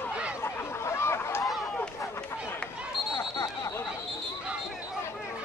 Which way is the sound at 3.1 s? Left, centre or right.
Left.